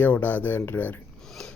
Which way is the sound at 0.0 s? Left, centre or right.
Left.